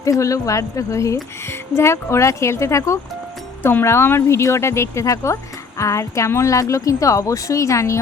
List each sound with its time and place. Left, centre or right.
0.0 s speech: left
3.6 s speech: left